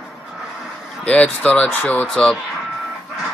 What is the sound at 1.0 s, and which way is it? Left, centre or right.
Speech, centre.